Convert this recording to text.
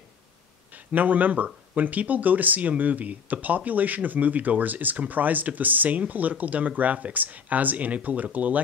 Now remember, when people go to see a movie, the population of moviegoers is comprised of the same political demographics as in a political election.